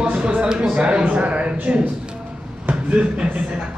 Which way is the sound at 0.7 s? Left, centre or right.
Right.